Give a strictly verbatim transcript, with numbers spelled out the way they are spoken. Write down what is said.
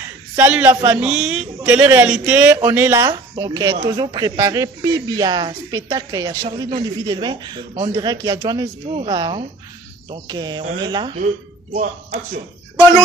Salut la famille, télé-réalité, on est là. Donc, euh, toujours préparé. Pibia, spectacle, il y a Charlie Nondi Vie de loin. On dirait qu'il y a Johannesburg. Hein. Donc, euh, on est là. deux, trois, action.